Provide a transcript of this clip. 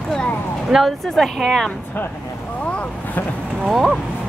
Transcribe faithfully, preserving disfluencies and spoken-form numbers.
No, this is a ham. Oh. Oh.